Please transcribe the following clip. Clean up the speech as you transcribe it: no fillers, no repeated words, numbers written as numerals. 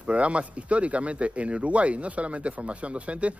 Programas históricamente en Uruguay, no solamente formación docente,